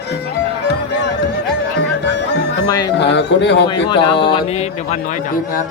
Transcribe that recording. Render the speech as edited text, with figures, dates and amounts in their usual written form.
ทำไม คู่ที่ 6 ติดต่อ ทุกวันนี้เดิมพันน้อยจัง ทีมงาน